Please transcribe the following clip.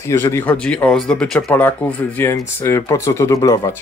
Jeżeli chodzi o zdobycze Polaków, więc po co to dublować?